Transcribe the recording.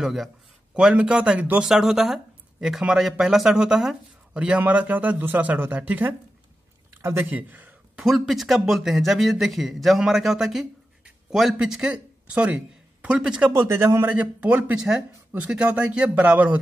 हो गया। कॉइल में क्या होता है कि दो साइड होता है, एक हमारा ये पहला साइड होता है और ये हमारा क्या होता है दूसरा साइड होता है, ठीक है। अब देखिए फुल पिच कब बोलते हैं, जब ये देखिए जब हमारा क्या होता है कि कॉइल पिच के, sorry full pitch कब बोलते हैं, जब हमारा ये पोल पिच है उसके क्या होता है कि ये बराबर होता है।